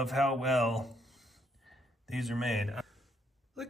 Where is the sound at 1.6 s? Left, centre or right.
Centre.